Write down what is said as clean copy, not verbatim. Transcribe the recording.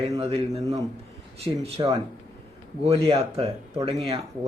പറയുന്നതിൽ നിന്നും ശിംശോൻ, ഗോലിയാത്ത് തുടങ്ങിയ.